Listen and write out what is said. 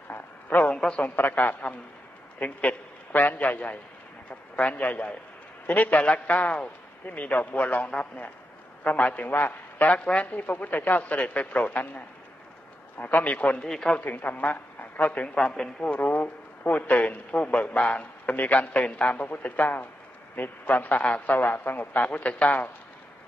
พระองค์ก็ทรงประกาศธรรมถึง7แคว้นใหญ่ๆนะครับแคว้นใหญ่ๆทีนี้แต่ละก้าวที่มีดอกบัวรองรับเนี่ย ก็หมายถึงว่าแต่ละแคว้นที่พระพุทธเจ้าเสด็จไปโปรดนั้นนะ ก็มีคนที่เข้าถึงธรรมะเข้าถึงความเป็นผู้รู้ผู้ตื่นผู้เบิกบานจะมีการตื่นตามพระพุทธเจ้ามีความสะอาดสว่างสงบตามพระพุทธเจ้า